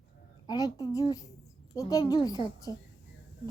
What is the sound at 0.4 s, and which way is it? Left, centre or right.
A child's voice, centre.